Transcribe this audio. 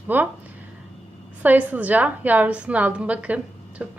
Bu. Sayısızca yavrusunu aldım. Bakın çok.